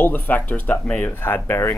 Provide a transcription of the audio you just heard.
All the factors that may have had bearing.